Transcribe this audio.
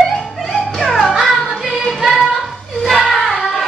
Big, big girl. I'm a big girl now.